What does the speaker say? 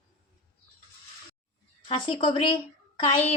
ಹಸಿ ಕೊಬ್ಬರಿ ಕಾಯಿ.